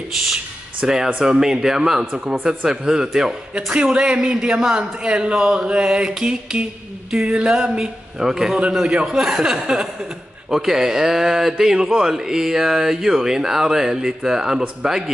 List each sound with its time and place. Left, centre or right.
0.8 s a man's voice: centre